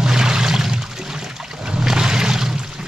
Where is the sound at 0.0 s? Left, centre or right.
Centre.